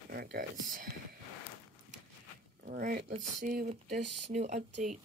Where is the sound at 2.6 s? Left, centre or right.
Right.